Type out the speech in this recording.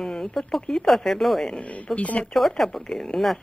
Pues poquito hacerlo en, pues como chorcha, porque